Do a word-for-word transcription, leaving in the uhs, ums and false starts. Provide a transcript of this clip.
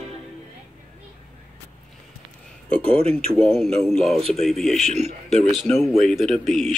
According to all known laws of aviation, there is no way that a bee